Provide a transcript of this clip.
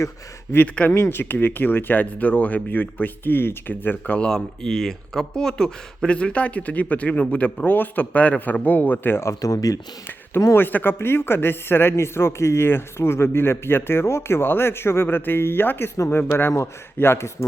Від камінчиків, які летять з дороги, б'ють по стієчки, дзеркалам і капоту. В результаті тоді потрібно буде просто перефарбовувати автомобіль. Тому ось така плівка, десь середній строк її служби біля 5 років, але якщо вибрати її якісно, ми беремо якісну.